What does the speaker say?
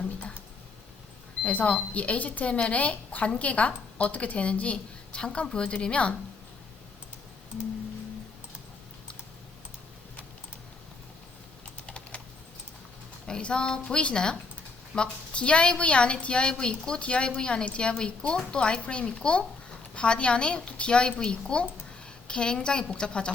합니다. 그래서 이 HTML의 관계가 어떻게 되는지 잠깐 보여드리면 여기서 보이시나요? 막 div 안에 div 있고 div 안에 div 있고 또 iframe 있고 body 안에 또 div 있고 굉장히 복잡하죠.